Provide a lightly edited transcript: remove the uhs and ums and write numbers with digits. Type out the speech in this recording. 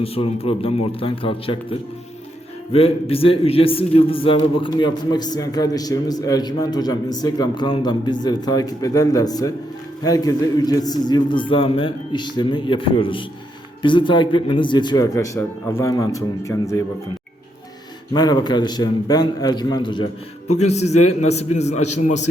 Sorun, problem ortadan kalkacaktır. Ve bize ücretsiz yıldızname bakımı yaptırmak isteyen kardeşlerimiz Ercüment Hocam Instagram kanalından bizleri takip ederlerse herkese ücretsiz yıldızname işlemi yapıyoruz. Bizi takip etmeniz yetiyor arkadaşlar. Allah'a emanet olun. Kendinize iyi bakın. Merhaba kardeşlerim, ben Ercüment Hoca. Bugün size nasibinizin açılması